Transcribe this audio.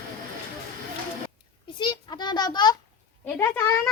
পিসি, আটা দাও তো। এটা 4 আনা।